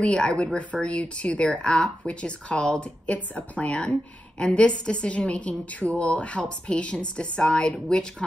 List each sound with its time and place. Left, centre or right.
0.0 s a woman's voice: centre